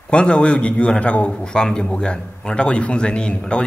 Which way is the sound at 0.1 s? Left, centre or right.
Centre.